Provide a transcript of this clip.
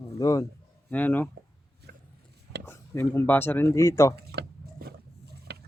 Oh, doon. Ayan oh. May Mombasa rin dito.